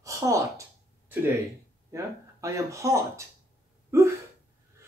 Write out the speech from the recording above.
Hot today. Yeah, I am hot. Oof.